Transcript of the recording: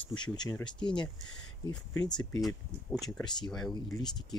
Растущее очень растение и, в принципе, очень красивое. И листики.